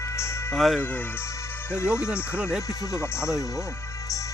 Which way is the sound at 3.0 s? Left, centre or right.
Left.